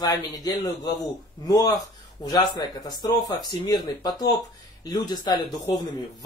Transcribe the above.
Вами недельную главу Ноах, ужасная катастрофа, всемирный потоп, люди стали духовными.